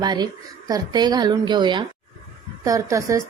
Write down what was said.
बारीक, तर ते घालून घेऊया. तर तसंच.